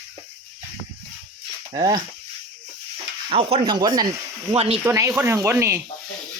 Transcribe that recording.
เออ เอาคนข้างบนนั่น งวดนี้ตัวไหนคนข้างบนนี่